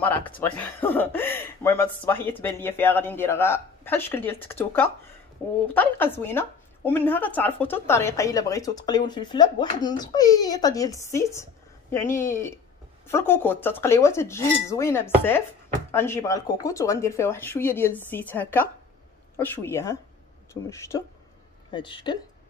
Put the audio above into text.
راه كنت بغيت. المهم هاد الصباحية تبان ليا فيها غادي نديرها غا بحال الشكل ديال التكتوكه وبطريقة زوينة، ومنها غتعرفوا حتى الطريقة الا بغيتو تقليو الفلفله بواحد النقيطه ديال الزيت، يعني في الكوكوط تتقليوها تتجي زوينة بزاف. غنجيب غير الكوكوط وغندير فيها واحد شوية ديال الزيت هكا وشوية، ها نتوما شفتوا هذا الشكل.